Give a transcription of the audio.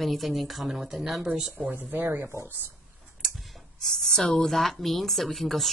Anything in common with the numbers or the variables. So that means that we can go